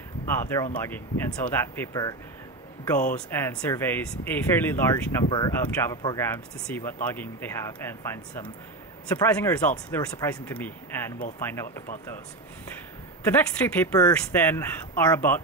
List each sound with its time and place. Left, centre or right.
0.7 s speech: centre
3.3 s speech: centre
13.2 s speech: centre